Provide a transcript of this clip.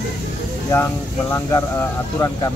Yang melanggar aturan.